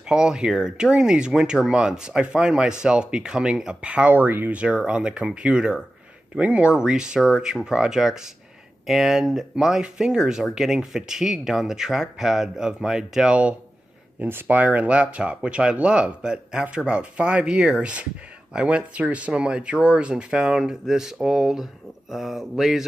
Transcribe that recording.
Paul here. During these winter months, I find myself becoming a power user on the computer, doing more research and projects, and my fingers are getting fatigued on the trackpad of my Dell Inspiron laptop, which I love, but after about 5 years, I went through some of my drawers and found this old laser.